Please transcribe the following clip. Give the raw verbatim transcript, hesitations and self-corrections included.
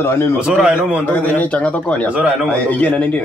Osoro aye nomonto omuya. Changa tokonia. Osoro aye nomonto Eyio nene.